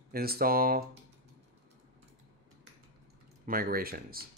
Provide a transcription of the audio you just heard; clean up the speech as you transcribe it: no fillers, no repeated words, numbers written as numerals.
Install migrations.